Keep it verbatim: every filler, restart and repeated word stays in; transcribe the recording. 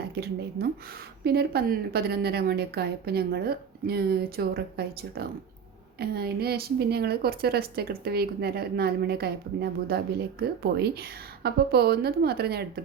ഉണ്ടാക്കിയിട്ടുണ്ടായിരുന്നു. പിന്നെ ഒരു പതിനൊന്നര മണിയൊക്കെ ആയപ്പോൾ ഞങ്ങൾ ചോറൊക്കെ കഴിച്ചു കേട്ടോ. അതിന് ശേഷം പിന്നെ ഞങ്ങൾ കുറച്ച് റെസ്റ്റൊക്കെ എടുത്ത് വൈകുന്നേരം നാല് മണിയൊക്കെ ആയപ്പോൾ പിന്നെ അബുദാബിയിലേക്ക് പോയി. അപ്പോൾ പോകുന്നത് മാത്രമേ ഞാൻ എടുത്തിട്ടുള്ളൂ.